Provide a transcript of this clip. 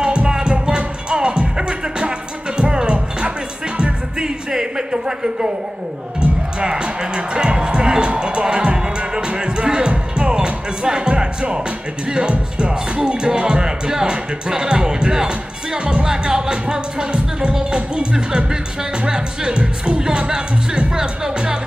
Line of work, and with the Cox with the pearl. I've been sick as a DJ, make the record go on. Nah, and you don't stop. About the people in the place, right? Yeah. It's like that, y'all. And you don't stop. Schoolyard, grab the mic and rock on, yeah. See, I'm a blackout like burnt toast in the local booth. It's that big chain rap shit. Schoolyard massive shit, Fresno County.